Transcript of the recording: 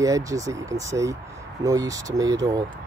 Edges that you can see, no use to me at all.